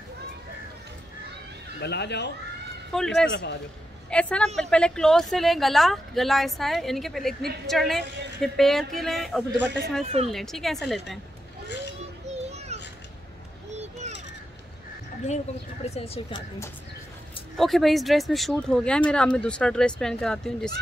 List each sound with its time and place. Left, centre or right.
1.8 s speech: left
2.9 s speech: centre
3.3 s speech: left
4.1 s speech: centre
10.0 s a woman's voice: right
10.3 s speech: centre
13.7 s a sound: right
15.9 s speech: centre
17.6 s speech: centre